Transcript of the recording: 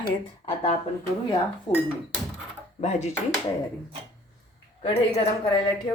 आहेत. आता आपण करूया फोडणी, भाजीची तयारी. कढई गरम करायला ठेव.